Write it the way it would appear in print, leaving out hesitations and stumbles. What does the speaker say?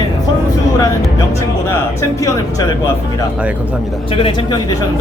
선수라는 명칭보다 챔피언을 붙여야 될 것 같습니다. 아, 예, 감사합니다. 최근에 챔피언이 되셨는데.